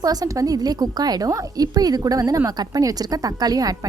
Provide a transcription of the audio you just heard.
வந்து இதிலே குக் ஆகிடும். இப்போ இது கூட வந்து நம்ம கட் பண்ணி வச்சுருக்க தக்காளியும் ஆட்.